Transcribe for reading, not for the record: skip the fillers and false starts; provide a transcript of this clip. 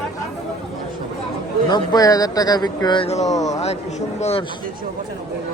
90,000 টাকায় বিক্রি হয়ে গেল। আরেকটি সুন্দর।